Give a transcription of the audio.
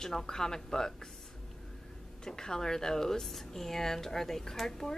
Original comic books to color those. And are they cardboard?